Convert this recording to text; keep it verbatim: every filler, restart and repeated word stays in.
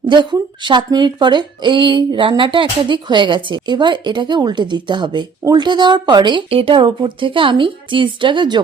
দেখুন, সাত মিনিট পরে এই রান্নাটা একটা দিক হয়ে গেছে। এবার এটাকে উল্টে দিতে হবে। উল্টে দেওয়ার পরে এটার ওপর থেকে আমি চিজটাকে যোগ।